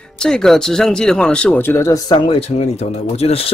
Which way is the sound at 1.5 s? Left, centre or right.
Left.